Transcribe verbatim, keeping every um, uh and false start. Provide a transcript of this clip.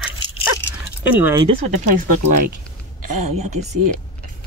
Anyway, this is what the place looked like. Oh, y'all can see it.